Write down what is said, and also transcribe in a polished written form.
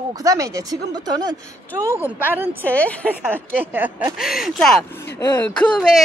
그 다음에 이제 지금부터는 조금 빠른 채 갈게요. 자, 그 외에.